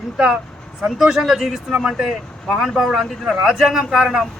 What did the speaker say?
ఇంత సంతోషంగా జీవిస్తున్నామంటే మహానుభావుడు అందించిన రాజ్యాంగం కారణం.